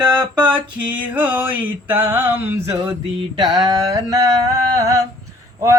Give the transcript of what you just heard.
পাখি হইতাম যদি ডানা।